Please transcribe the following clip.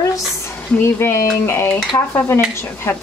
Leaving a half of an inch of head.